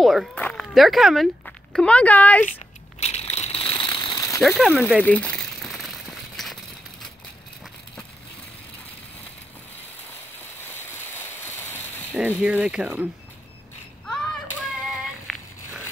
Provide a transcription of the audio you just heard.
They're coming. Come on, guys. They're coming, baby. And here they come. I win!